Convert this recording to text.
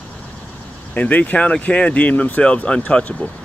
And they kind of can deem themselves untouchable.